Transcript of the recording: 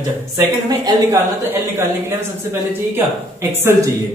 अच्छा, सेकंड हमें एल निकालना, तो एल निकालने के लिए हमें सबसे पहले चाहिए क्या, एक्सएल चाहिए।